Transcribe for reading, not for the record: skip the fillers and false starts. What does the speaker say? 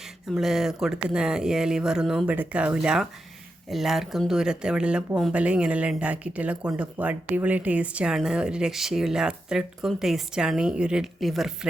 നമ്മൾ കൊടുക്കുന്ന ലിവറൊന്നും എടുക്കാവില്ല. എല്ലാവർക്കും ദൂരത്ത് എവിടെയെല്ലാം പോകുമ്പോൾ ഇങ്ങനെയെല്ലാം ഉണ്ടാക്കിയിട്ടെല്ലാം കൊണ്ടുപോകും. അടിപൊളി ടേസ്റ്റാണ്, ഒരു രക്ഷയില്ല, അത്രക്കും ടേസ്റ്റാണ് ഈ ഒരു ലിവർ ഫ്രൈ.